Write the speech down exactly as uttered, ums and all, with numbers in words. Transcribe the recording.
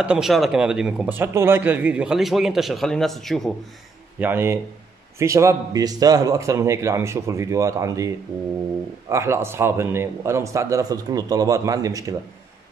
حتى مشاركة ما بدي منكم، بس حطوا like للفيديو، خليه شوي ينتشر، خلي الناس تشوفه. يعني في شباب بيستاهلوا أكثر من هيك اللي عم يشوفوا الفيديوهات عندي، وأحلى أصحاب هن، وأنا مستعد انفذ كل الطلبات، ما عندي مشكلة.